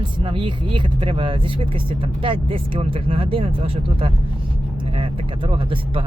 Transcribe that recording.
Нам їхати треба зі швидкістю там 5-10 км на годину, тому що тут така дорога досить погана.